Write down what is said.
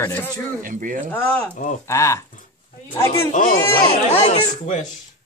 Embryo. Oh. Ah. I can see it. I can squish.